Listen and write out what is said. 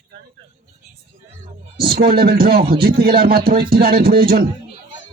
Score level draw, জিততে গেলে আর মাত্র একটি রানের প্রয়োজন।